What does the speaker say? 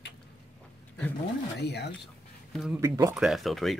Good morning, mate, he has. There's a big block there still to eat.